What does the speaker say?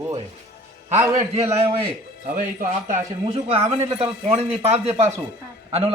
ઓય હા, વેટ જે લાયો હોય હવે એ તો આવતા હશે. હું શું કહું, આવે ને એટલે તરત પાણી ની પાવ દે પાછું. અને.